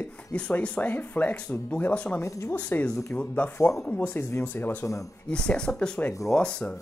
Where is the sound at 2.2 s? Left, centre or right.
Left.